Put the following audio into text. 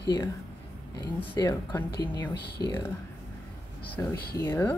Here, and instead of continue here. So here.